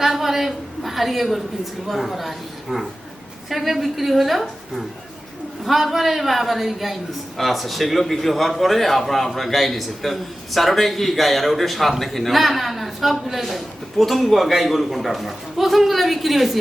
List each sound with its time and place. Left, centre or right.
0.0 s a woman's voice: centre